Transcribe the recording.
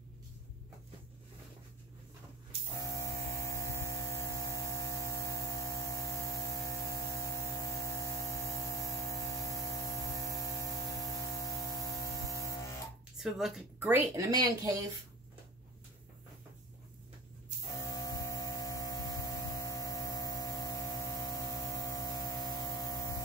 This would look great in a man cave.